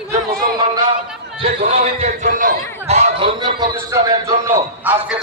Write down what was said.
যে মুসলমানরা যে জনহিতের জন্য বা ধর্মীয় প্রতিষ্ঠানের জন্য আজকে।